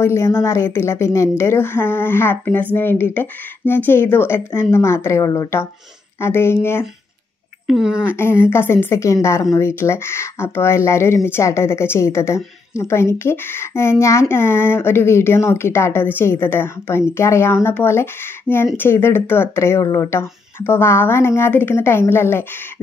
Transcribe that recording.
ഇല്ലയോന്നൊന്നും അറിയത്തില്ല. പിന്നെ എൻ്റെ ഒരു ഹാപ്പിനെസ്സിന് വേണ്ടിയിട്ട് ഞാൻ ചെയ്തു എന്ന് മാത്രമേ ഉള്ളൂ കേട്ടോ. അത് കഴിഞ്ഞ് കസിൻസൊക്കെ ഉണ്ടായിരുന്നു വീട്ടിൽ. അപ്പോൾ എല്ലാവരും ഒരുമിച്ചാട്ടോ ഇതൊക്കെ ചെയ്തത്. അപ്പോൾ എനിക്ക് ഞാൻ ഒരു വീഡിയോ നോക്കിയിട്ടാട്ടോ ഇത് ചെയ്തത്. അപ്പോൾ എനിക്കറിയാവുന്ന പോലെ ഞാൻ ചെയ്തെടുത്തു, അത്രയേ ഉള്ളൂ കേട്ടോ. അപ്പോൾ വാവ അനങ്ങാതിരിക്കുന്ന ടൈമിലല്ലേ.